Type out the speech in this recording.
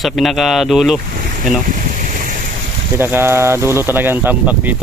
Sa pinakadulo, you know. Pinakadulo talaga ng tambak dito.